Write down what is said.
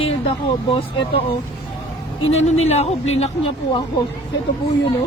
Ako, boss. Ito oh. Inano nila ako, blinak niya po ako. Ito po yun oh.